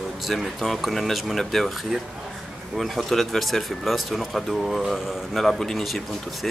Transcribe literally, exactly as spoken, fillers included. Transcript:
Deuxième mi-temps كنا نجمو نبداو خير ونحطوا l'adversaire في بلاصتو ونقعدوا نلعبوا لين يجي البونتو.